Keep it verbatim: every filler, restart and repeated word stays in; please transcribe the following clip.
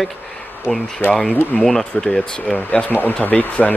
Und ja, einen guten Monat wird er jetzt äh, erstmal unterwegs sein.